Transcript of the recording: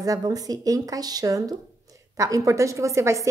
Vão se encaixando, tá? O importante é que você vai